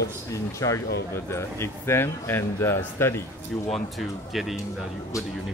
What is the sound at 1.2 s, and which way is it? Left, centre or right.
Speech, left.